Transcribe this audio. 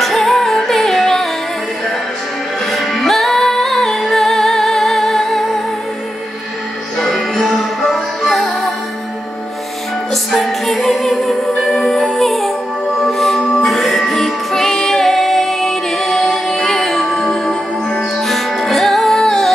Can't be right, my life. Was thinking when he created you.